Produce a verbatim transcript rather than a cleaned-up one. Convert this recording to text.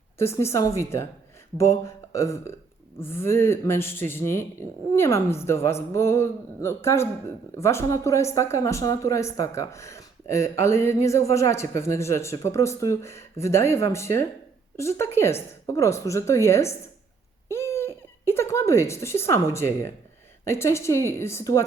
To jest niesamowite, bo wy, mężczyźni, nie mam nic do was, bo no, każdy, wasza natura jest taka, nasza natura jest taka, ale nie zauważacie pewnych rzeczy. Po prostu wydaje wam się, że tak jest. Po prostu, że to jest i, i tak ma być. To się samo dzieje. Najczęściej sytuacja